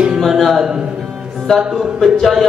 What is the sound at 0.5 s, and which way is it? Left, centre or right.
Speech, centre.